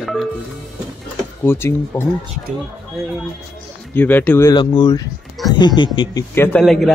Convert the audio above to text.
Coaching पहुंच गई है। ये बैठे हुए लंगूर। कैसा लग रहा?